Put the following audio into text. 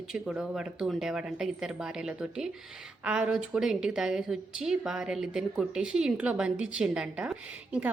వచ్చి గొడవ పడుతూ ఉండేవాడంట ఇద్దరు భార్యలతోటి. ఆ రోజు కూడా ఇంటికి తాగేసి వచ్చి భార్యలు ఇద్దరిని కొట్టేసి ఇంట్లో బంధించిండంట. ఇంకా.